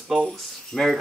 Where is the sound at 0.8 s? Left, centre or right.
Centre.